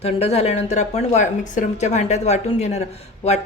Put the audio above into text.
थंड झाल्यानंतर आपण मिक्सरच्या भांड्यात वाटून घेणार.